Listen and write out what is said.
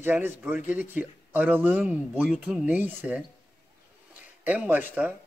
Bölgedeki aralığın boyutu neyse en başta.